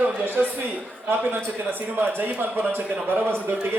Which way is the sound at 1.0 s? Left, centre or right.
Right.